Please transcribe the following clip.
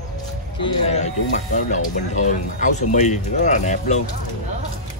Này là chú mặc cái đồ bình thường, áo sơ mi rất là đẹp luôn.